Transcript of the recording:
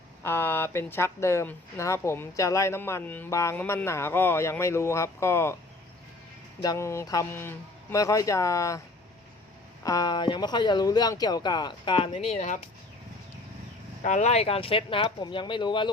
เป็นชักเดิมนะครับผมจะไล่น้ำมันบางน้ำมันหนาก็ยังไม่รู้ครับ ก็ ยังทำ ไม่ค่อยจะ ยังไม่ค่อยจะรู้เรื่องเกี่ยวกับการในนี่นะครับ การไล่การเซตนะครับ ผมยังไม่รู้ว่า